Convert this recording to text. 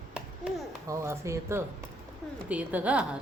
हो, असं येतं. ते येतं का?